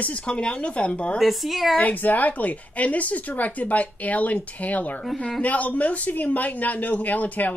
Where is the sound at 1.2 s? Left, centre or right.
Centre.